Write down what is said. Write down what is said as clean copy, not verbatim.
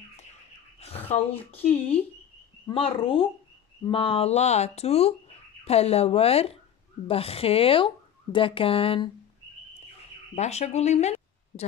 خەڵکی مەڕ و ماڵات و پەلەوەر بەخێو دەکەن. باشە گوڵی من.